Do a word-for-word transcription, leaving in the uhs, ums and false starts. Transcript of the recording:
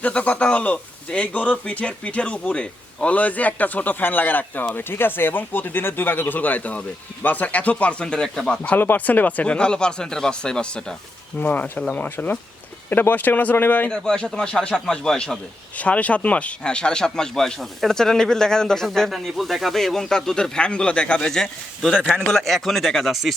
দ্বিতীয়ত কথা হলো যে এই গরুর পিঠের পিঠের উপরে অলওয়েজে একটা ছোট ফ্যান লাগিয়ে রাখতে হবে, ঠিক আছে? এবং প্রতিদিনের দুই ভাগে গোসল করাইতে হবে। বাচ্চার এত পার্সেন্টের একটা বাচ্চা, ভালো পার্সেন্টের বাচ্চা এটা না? খুব ভালো পার্সেন্টের বাচ্চা এই বাচ্চাটা। মাশাআল্লাহ মাশাআল্লাহ। এটা বয়সটা কেমন আছে রনি ভাই? এটার বয়স তোমার সাড়ে সাত মাস বয়স হবে। সাড়ে সাত মাস। হ্যাঁ, সাড়ে সাত মাস বয়স হবে। এটা সেটা নিপিল দেখা দেন দর্শকদের। একটা নিপুল দেখাবে এবং তার দুধের ভ্যানগুলো দেখাবে, যে দুধের ভ্যানগুলো এখনই দেখা যাচ্ছে।